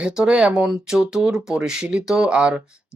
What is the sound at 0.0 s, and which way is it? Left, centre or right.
Speech, right.